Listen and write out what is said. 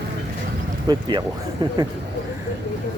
ก๋วยเตี๋ยว